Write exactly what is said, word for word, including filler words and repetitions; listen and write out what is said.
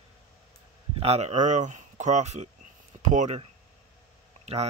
Out of Earl, Crawford, Porter, I